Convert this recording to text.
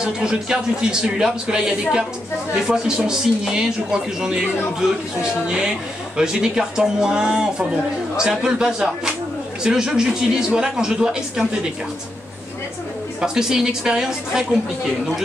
Autres jeux de cartes, j'utilise celui-là parce que là il y a des cartes des fois qui sont signées, je crois que j'en ai une ou deux qui sont signées, j'ai des cartes en moins, enfin bon, c'est un peu le bazar. C'est le jeu que j'utilise, voilà, quand je dois esquinter des cartes. Parce que c'est une expérience très compliquée. Donc je